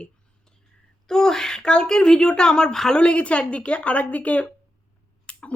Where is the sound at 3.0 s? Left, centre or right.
Left.